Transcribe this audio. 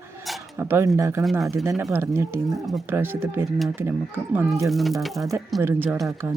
അപ്പോൾ ഉണ്ടാക്കണം എന്ന് ആദ്യം തന്നെ പറഞ്ഞിട്ടിരുന്നു. അപ്പോൾ ഇപ്രാവശ്യത്തെ പെരുന്നാൾക്ക് നമുക്ക് മന്തിയൊന്നും ഉണ്ടാക്കാതെ വെറും ചോറാക്കാൻ.